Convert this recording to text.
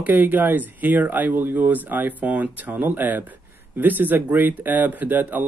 Okay guys, here I will use iPhone Tunnel app. This is a great app that